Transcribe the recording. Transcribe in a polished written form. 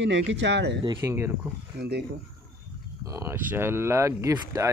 है कि चार है? देखेंगे, रुको। देखो। माशाल्लाह, गिफ्ट।